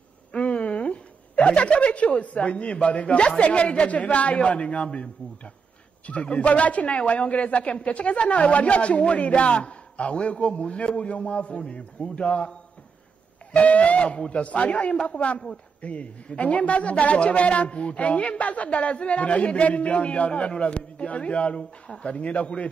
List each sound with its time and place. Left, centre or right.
0.3 s a sound: left
2.0 s a man's voice: left
14.1 s a man's voice: centre
14.4 s a man's voice: left
15.1 s a man's voice: left